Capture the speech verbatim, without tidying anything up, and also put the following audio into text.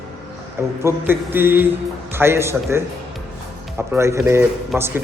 এবং প্রত্যেকটি থাইয়ের সাথে আপনারা এখানে মাস্কিটো।